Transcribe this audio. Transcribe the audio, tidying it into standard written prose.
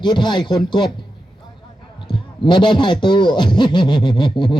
กี้ถ่ายคนกด ไม่ได้ถ่ายตู้